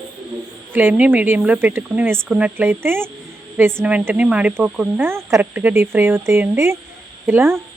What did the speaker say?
ఫ్లేమ్ని మీడియంలో పెట్టుకుని వేసుకున్నట్లయితే వేసిన వెంటనే మాడిపోకుండా కరెక్ట్గా డీప్ ఫ్రై అవుతాయండి. ఇలా.